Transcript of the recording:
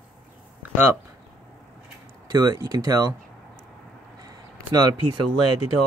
Up to it, you can tell. It's not a piece of lead at all.